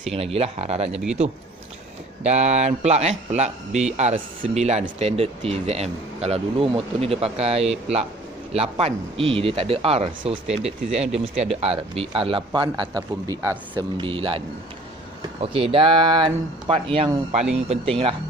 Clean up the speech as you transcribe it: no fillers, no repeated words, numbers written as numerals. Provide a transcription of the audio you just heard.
Lagi lah, harap-harapnya begitu. Dan plug BR9 standard TZM. Kalau dulu motor ni dia pakai plug 8E, dia tak ada R. So standard TZM dia mesti ada R, BR8 ataupun BR9. Okey, dan part yang paling penting lah.